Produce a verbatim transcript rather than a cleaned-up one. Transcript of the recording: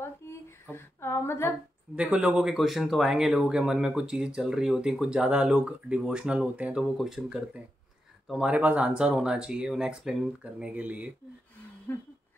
कि अब आ, मतलब देखो, लोगों के क्वेश्चन तो आएंगे, लोगों के मन में कुछ चीज़ें चल रही होती हैं, कुछ ज़्यादा लोग डिवोशनल होते हैं तो वो क्वेश्चन करते हैं, तो हमारे पास आंसर होना चाहिए उन्हें एक्सप्लेन करने के लिए।